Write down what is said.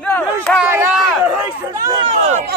Shut up! The Haitian people!